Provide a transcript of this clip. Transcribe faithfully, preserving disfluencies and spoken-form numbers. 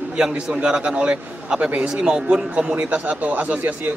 Yang diselenggarakan oleh A P P S I maupun komunitas atau asosiasi.